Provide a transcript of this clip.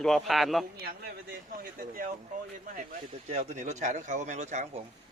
ว่าผ่านเนาะ ปรุงหยังเลยไปดิต้องเฮ็ดแต่เจียวเขาเฮ็ดมาให้หมด เฮ็ดแต่แจ่วตัวนี้รสชาติของเขาบ่แม่นรสชาติของผม